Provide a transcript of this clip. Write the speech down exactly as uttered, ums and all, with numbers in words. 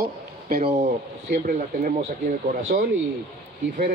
Pero siempre la tenemos aquí en el corazón y, y Fer.